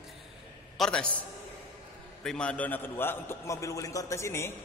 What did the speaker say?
Cortez Primadona kedua. Untuk mobil Wuling Cortez ini